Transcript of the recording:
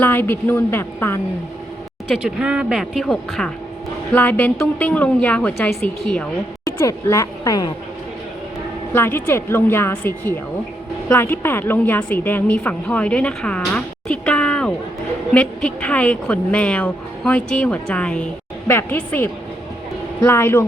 ลายบิดนูนแบบตัน 7.5 แบบที่ 6 ค่ะ ลายเบนตุ้งติ้งลงยาหัวใจสีเขียวที่ 7 และ 8 ลายที่ 7 ลงยาสีเขียว ลายที่ 8 ลงยาสีแดงมีฝังพลอยด้วยนะคะ ที่ 9 เม็ดพริกไทยขนแมว ห้อยจี้หัวใจ แบบที่ 10 ลายลวง